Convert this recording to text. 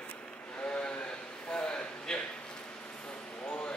Good. Good. Here. Good boy.